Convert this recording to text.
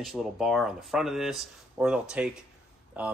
Little bar on the front of this, or they'll take